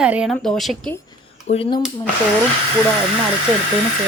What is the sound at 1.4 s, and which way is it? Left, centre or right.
Speech, left.